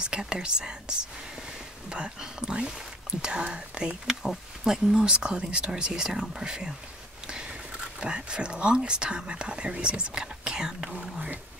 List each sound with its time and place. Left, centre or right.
0.0 s speech: centre
4.1 s speech: centre
7.2 s a sound: centre
8.0 s speech: centre